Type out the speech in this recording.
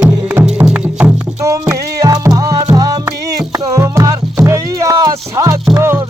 তুমি আমার আমি তোমার, এই আশা।